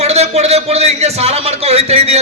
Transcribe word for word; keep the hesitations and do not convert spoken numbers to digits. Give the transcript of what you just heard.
ಕೊಡದೆ ಕೊಡದೆ ಕೊಡದೆ ಹಿಂಗೆ ಸಾಲ ಮಾಡ್ಕೊ ಹೋಯ್ತಾ ಇದೆಯಲ್ಲ.